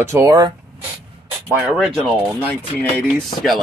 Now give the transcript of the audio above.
My original 1980s Skeletor.